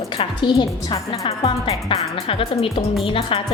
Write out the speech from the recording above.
ค่ะที่เห็นชัดนะคะ ความแตกต่างนะคะ ก็จะมีตรงนี้นะคะ